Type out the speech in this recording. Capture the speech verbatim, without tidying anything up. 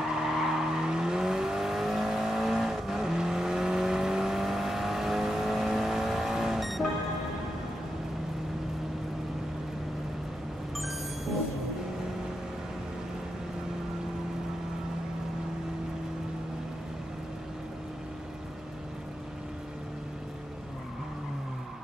(no speech)